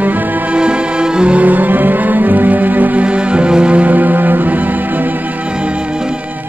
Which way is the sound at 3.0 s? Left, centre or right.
Right.